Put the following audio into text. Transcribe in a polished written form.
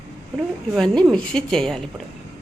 ఇప్పుడు ఇవన్నీ మిక్సీ చేయాలి. ఇప్పుడు.